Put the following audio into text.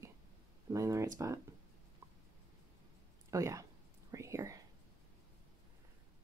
Am I in the right spot? Oh yeah, right here.